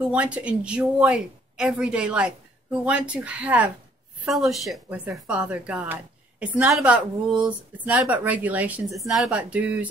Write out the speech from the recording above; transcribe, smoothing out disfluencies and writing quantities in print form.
who want to enjoy everyday life, who want to have fellowship with their Father God. It's not about rules. It's not about regulations. It's not about do's.